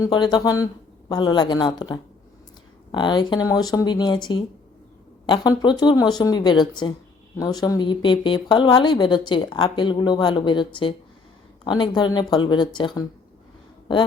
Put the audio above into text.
পরে তখন ভালো লাগে না অতটা। আর এখানে মৌসম্বি নিয়েছি, এখন প্রচুর মৌসুম্বি বেরোচ্ছে, মৌসম্বি, পেঁপে ফল ভালোই বেরোচ্ছে, আপেলগুলো ভালো বেরোচ্ছে, অনেক ধরনের ফল বেরোচ্ছে এখন।